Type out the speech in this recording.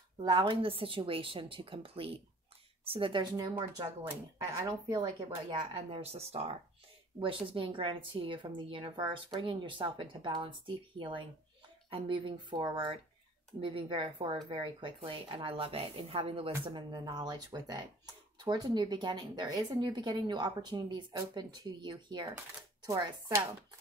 Allowing the situation to complete so that there's no more juggling. I don't feel like it will. Yeah, and there's the star. Wishes being granted to you from the universe, bringing yourself into balance, deep healing, and moving forward, moving very forward very quickly. And I love it. And having the wisdom and the knowledge with it towards a new beginning. There is a new beginning, new opportunities open to you here, Taurus. So